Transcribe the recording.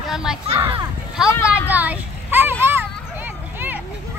You're on my team. Help that guy. Hey.